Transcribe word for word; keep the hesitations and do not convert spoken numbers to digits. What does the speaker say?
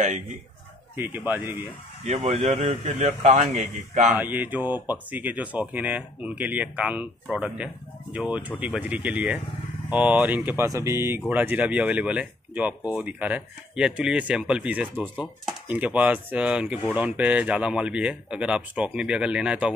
आएगी। ठीक है, बाजरी भी है। ये बाजार के लिए कांग है कि कांग। हाँ, ये जो पक्षी के जो शौकीन है उनके लिए कांग प्रोडक्ट है जो छोटी बजरी के लिए है। और इनके पास अभी घोड़ा जीरा भी अवेलेबल है जो आपको दिखा रहा है। ये एक्चुअली ये सैम्पल पीस है दोस्तों। इनके पास उनके गोडाउन पे ज़्यादा माल भी है। अगर आप स्टॉक में भी अगर लेना है तो आप।